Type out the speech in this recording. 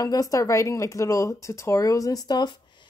I'm gonna start writing like little tutorials and stuff.